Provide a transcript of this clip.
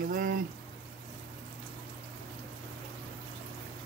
The room.